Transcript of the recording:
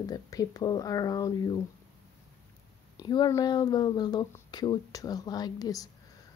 The people around you. Your nail will look cute like this.